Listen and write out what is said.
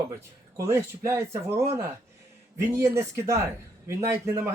Робить? Коли чіпляється ворона, він її не скидає. Він навіть не намагається.